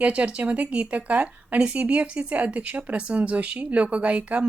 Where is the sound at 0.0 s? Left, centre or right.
Right.